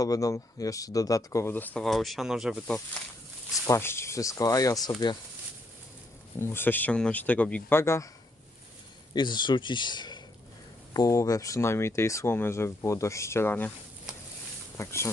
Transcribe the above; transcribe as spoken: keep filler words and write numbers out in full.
Będą jeszcze dodatkowo dostawały siano, żeby to spaść wszystko, a ja sobie muszę ściągnąć tego big baga i zrzucić połowę przynajmniej tej słomy, żeby było do ścielania. Także.